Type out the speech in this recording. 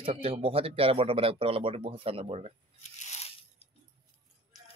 सकते हो बहुत ही प्यारा बॉर्डर बना है, ऊपर वाला बॉर्डर बहुत शानदार बॉर्डर है।